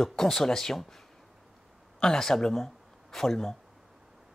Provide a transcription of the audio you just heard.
De consolation, inlassablement, follement.